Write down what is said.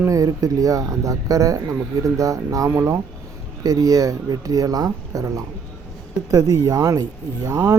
இருக்குது இல்லையா, அந்த அக்கறை நமக்கு இருந்தால் நாமளும் பெரிய வெற்றியெல்லாம் பெறலாம். அடுத்தது யானை.